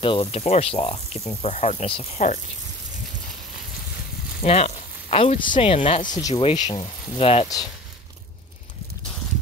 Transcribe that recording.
Bill of Divorce Law, given for hardness of heart. Now, I would say in that situation that